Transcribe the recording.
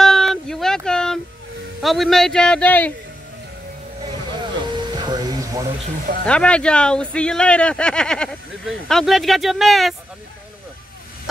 You're welcome. Hope we made y'all day. Praise 102.5. All right, y'all. We'll see you later. I'm glad you got your mask.